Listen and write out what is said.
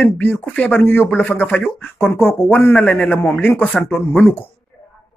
Biir ku feebar ñu yóbbu la fa nga faju. Kon kooku won na la ne la moom li nga ko santoon mënu ko.